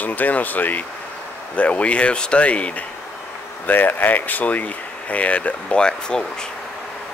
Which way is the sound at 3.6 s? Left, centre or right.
Left.